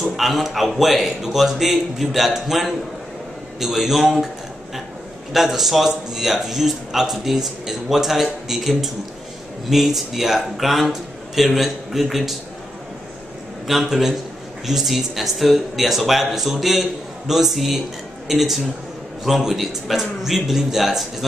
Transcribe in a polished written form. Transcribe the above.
Are not aware because they believe that when they were young, that's the source they have used up to date is water they came to meet their grandparents, great great grandparents used it, and still they are surviving. So they don't see anything wrong with it. But we believe that it's not.